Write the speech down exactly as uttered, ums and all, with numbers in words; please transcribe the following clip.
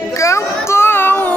كقول.